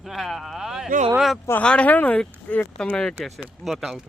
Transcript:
જો હવે પહાડ હે ને, એક એક તમને એ કહેશે, બતાવું.